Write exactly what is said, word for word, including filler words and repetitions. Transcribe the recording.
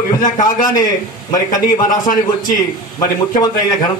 విభజన కాగానే మరి కనీ మన రాష్ట్రానికి వచ్చి మరి ముఖ్యమంత్రి అయిన ఘనత.